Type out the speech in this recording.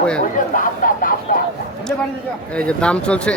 এই যে দাম চলছে।